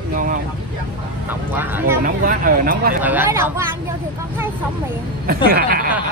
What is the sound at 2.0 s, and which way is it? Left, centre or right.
Speech, right.